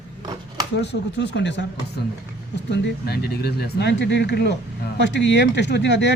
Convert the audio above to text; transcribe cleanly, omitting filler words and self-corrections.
Source చూసుకోండి sir. వస్తుంది. వస్తుంది. 90 డిగ్రీస్. 90 డిగ్రీలో ఫస్ట్ ఏం టెస్ట్ వచ్చింది అదే.